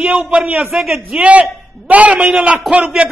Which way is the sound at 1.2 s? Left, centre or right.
Right.